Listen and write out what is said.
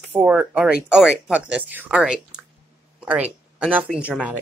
For, alright, fuck this. Alright, enough being dramatic.